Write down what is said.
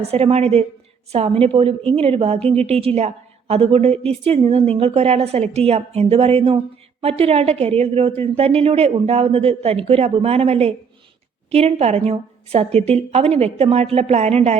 അവസരമാണിത്. സാമിന് പോലും ഇങ്ങനൊരു ഭാഗ്യം കിട്ടിയിട്ടില്ല. അതുകൊണ്ട് ലിസ്റ്റിൽ നിന്നും നിങ്ങൾക്കൊരാളെ സെലക്ട് ചെയ്യാം. എന്തു പറയുന്നു? മറ്റൊരാളുടെ കരിയർ ഗ്രോത്തിൽ തന്നിലൂടെ ഉണ്ടാവുന്നത് തനിക്കൊരു അഭിമാനമല്ലേ? കിരൺ പറഞ്ഞു. സത്യത്തിൽ അവന് വ്യക്തമായിട്ടുള്ള പ്ലാൻ ഉണ്ടായിരുന്നു.